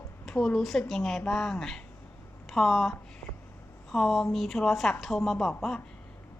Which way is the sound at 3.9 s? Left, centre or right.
Centre.